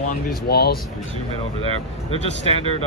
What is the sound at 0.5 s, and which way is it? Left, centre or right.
Speech, left.